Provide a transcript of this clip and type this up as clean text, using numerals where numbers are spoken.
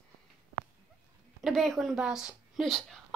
Dan ben je gewoon een baas. Dus.